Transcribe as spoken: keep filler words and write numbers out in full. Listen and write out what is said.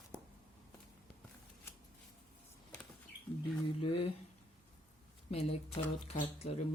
Büyülü melek tarot kartlarımız.